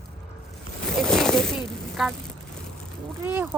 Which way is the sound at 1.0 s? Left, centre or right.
Centre.